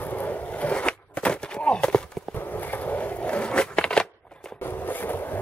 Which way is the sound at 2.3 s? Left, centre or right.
Left.